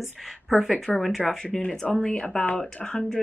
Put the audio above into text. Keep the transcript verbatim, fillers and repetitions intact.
Perfect for a winter afternoon. It's only about a hundred.